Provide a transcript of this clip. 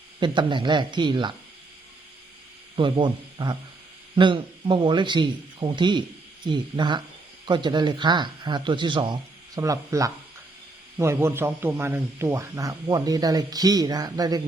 เป็นตำแหน่งแรกที่หลัก หน่วยบนนะครับ1มาบวกเลข4คงที่อีกนะฮะก็จะได้เลข5นะฮะตัวที่2สำหรับหลัก หน่วยบน2ตัวมา1ตัวนะฮะงวดนี้ได้เลขคี่นะฮะได้เลข